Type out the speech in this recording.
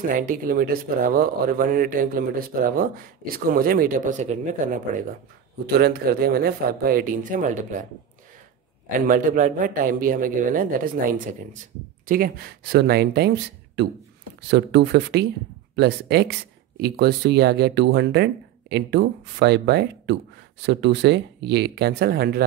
90 kilometres per hour और 110 kilometres per hour, इसको मुझे मीटर पर सेकंड में करना पड़ेगा। तो तुरंत कर दिया मैंने 5/18 से multiply and multiplied by time भी हमें गिवन है, that is 9 seconds. ठीक है, so 9 times 2, so 250 plus x equals to ये आ गया 200 into 5/2। सो 2 से ये कैंसिल, 100।